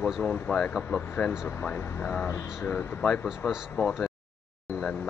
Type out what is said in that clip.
Was owned by a couple of friends of mine. So the bike was first bought in